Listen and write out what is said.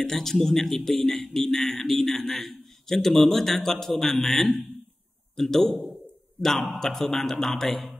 ថាឈ្មោះអ្នកទី2នេះ Dina Dina ណាអញ្ចឹងទៅមើលមើលតើគាត់ធ្វើបានប៉ុន្មានពិន្ទុ10គាត់ធ្វើបានតែ10ទេ។